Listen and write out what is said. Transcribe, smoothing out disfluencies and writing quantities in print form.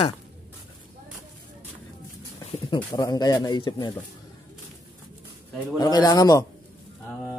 Parang kaya naisip na ito. Dahil wala Ano kailangan mo?